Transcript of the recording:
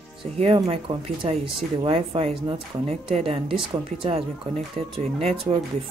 So here on my computer, you see the Wi-Fi is not connected, and this computer has been connected to a network before.